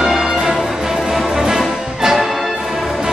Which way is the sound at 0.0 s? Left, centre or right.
Centre.